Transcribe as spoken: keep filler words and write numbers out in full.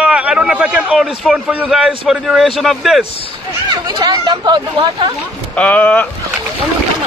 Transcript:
I don't know if I can hold this phone for you guys for the duration of this. Should we try and dump out the water? Uh,